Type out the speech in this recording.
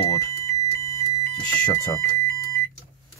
Just shut up.